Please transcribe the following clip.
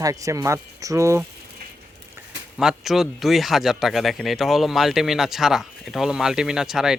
থাকছে মাত্র মাত্র 2000 টাকা। দেখেন এটা হলো মাল্টিমিনা ছাড়া, এটা হলো মাল্টিমিনা ছাড়া।